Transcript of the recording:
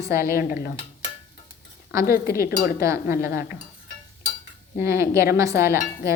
മസാലയുണ്ടല്ലോ, അത് ഇത്തിരി ഇട്ട് കൊടുത്താൽ നല്ലതാട്ടോ. പിന്നെ ഗരം മസാല.